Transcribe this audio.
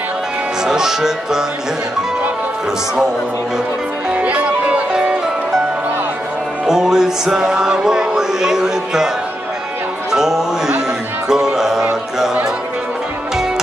Za šetanje kroz snove. Ulica voli ritam tvojih koraka.